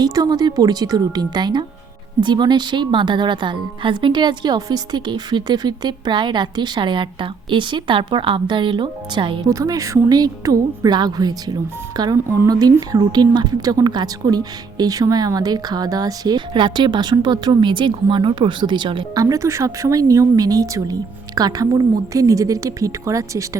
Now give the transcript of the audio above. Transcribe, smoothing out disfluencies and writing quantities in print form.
এই তো আমাদের পরিচিত রুটিন, তাই না? জীবনের সেই বাঁধা ধরা তাল। হাজবেন্ডের আজকে অফিস থেকে ফিরতে ফিরতে প্রায় রাত্রি 8:30। এসে তারপর আবদার এলো চায়ের। প্রথমে শুনে একটু রাগ হয়েছিল, কারণ অন্যদিন রুটিন মাফিক যখন কাজ করি এই সময় আমাদের খাওয়া দাওয়া শেষ, রাত্রের বাসনপত্র মেজে ঘুমানোর প্রস্তুতি চলে। আমরা তো সবসময় নিয়ম মেনেই চলি, কাঠামোর মধ্যে নিজেদেরকে ফিট করার চেষ্টা।